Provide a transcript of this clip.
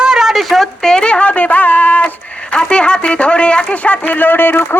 আর সত্যের হবে বাস। হাতে হাতে ধরে একসাথে লড়ে রুখব।